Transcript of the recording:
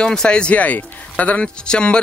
Size ही आहे साधारण 100.